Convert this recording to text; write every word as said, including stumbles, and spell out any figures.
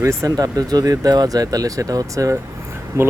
Recent update যদি দেওয়া যায় তাহলে সেটা হচ্ছে মূলত।